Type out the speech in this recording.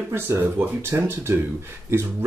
Reserve, what you tend to do is